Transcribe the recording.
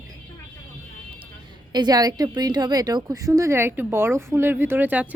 এই যে আরেকটা প্রিন্ট হবে, এটাও খুব সুন্দর। যারা একটু বড় ফুলের ভিতরে চাচ্ছে।